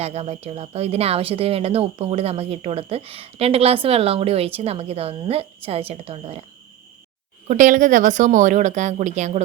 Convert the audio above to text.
ആക്കാൻ പറ്റുള്ളൂ. അപ്പോൾ ഇതിനാവശ്യത്തിന് വേണ്ടുന്ന ഉപ്പും കൂടി നമുക്ക് ഇട്ട് കൊടുത്ത് 2 ഗ്ലാസ് വെള്ളവും കൂടി ഒഴിച്ച് നമുക്കിതൊന്ന് ചതച്ചെടുത്തുകൊണ്ട് വരാം. കുട്ടികൾക്ക് ദിവസവും മോര് കൊടുക്കാൻ കുടിക്കാൻ.